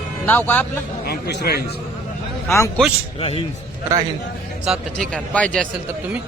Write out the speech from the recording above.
नाव काय आपलं? अंकुश राहीन. अंकुश राहीन. राहीन. चालतं, ठीक आहे. पाहिजे असेल तर तुम्ही.